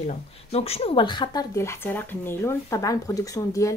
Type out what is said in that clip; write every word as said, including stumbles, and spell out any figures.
Donc شنو هو الخطر ديال احتراق النيلون؟ طبعا production ديال.